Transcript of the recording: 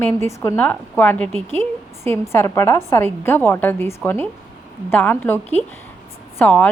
మేము తీసుకున్న క్వాంటిటీకి సేమ్ సరిపడా సరిగ్గా వాటర్ తీసుకొని దాంట్లోకి సాల్ట్.